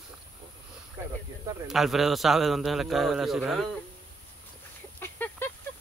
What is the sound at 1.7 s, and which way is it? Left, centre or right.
A man's voice, centre.